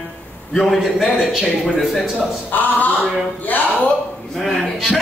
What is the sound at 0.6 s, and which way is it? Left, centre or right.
Speech, centre.